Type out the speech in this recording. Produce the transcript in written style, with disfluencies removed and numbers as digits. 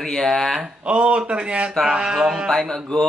Ya. Oh, ternyata. Setelah long time ago.